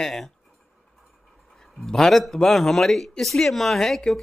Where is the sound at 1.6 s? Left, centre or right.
Centre.